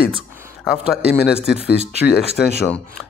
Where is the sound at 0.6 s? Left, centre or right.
Centre.